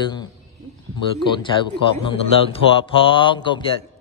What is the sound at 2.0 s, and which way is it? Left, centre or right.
Speech, centre.